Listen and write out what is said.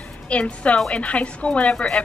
And so in high school, whenever